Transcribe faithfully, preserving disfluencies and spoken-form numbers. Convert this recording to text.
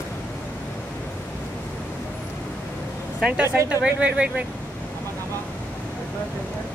Center, center, wait, wait, wait, wait.